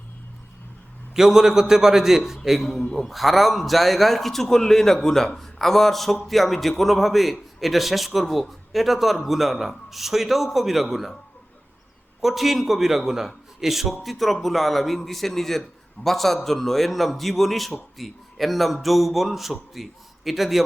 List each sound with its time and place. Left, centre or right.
1.1 s a man's voice: centre
12.2 s a man's voice: centre